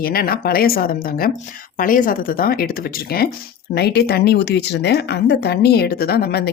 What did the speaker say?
என்னென்னா பழைய சாதம் தாங்க. பழைய சாதத்தை தான் எடுத்து வச்சுருக்கேன். நைட்டே தண்ணி ஊற்றி வச்சுருந்தேன். அந்த தண்ணியை எடுத்து தான் நம்ம இந்த